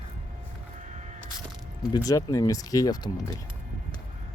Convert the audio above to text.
Бюджетний міський автомобіль.